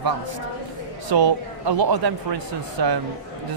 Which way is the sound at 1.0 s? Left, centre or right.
Right.